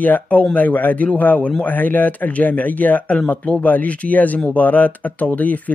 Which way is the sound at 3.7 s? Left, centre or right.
Left.